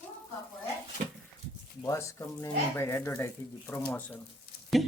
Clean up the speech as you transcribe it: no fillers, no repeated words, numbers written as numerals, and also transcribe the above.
બસ કંપનીની ભાઈ એડવર્ટાઈઝ થઈ ગઈ, પ્રમોશન.